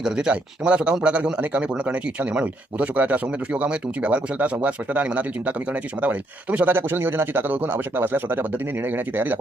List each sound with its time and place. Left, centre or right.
0.0 s speech: centre; by 9.4 s right